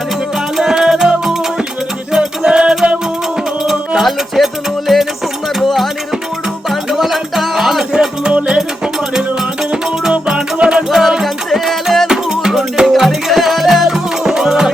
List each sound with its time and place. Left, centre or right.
0.5 s music: centre
4.4 s music: centre
4.9 s music: centre
8.3 s music: right
10.1 s music: right
10.9 s music: centre
12.0 s music: centre